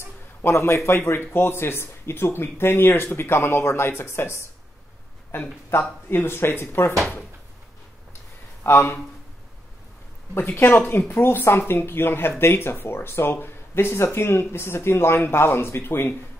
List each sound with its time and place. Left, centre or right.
0.4 s speech: left
8.6 s speech: left
10.3 s speech: left